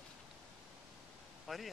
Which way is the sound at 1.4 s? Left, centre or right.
Centre.